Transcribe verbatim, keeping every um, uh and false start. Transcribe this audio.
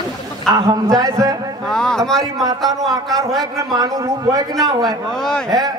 આ સમજાય છે? તમારી માતાનો આકાર હોય કે માનું રૂપ હોય કે ના હોય? હે?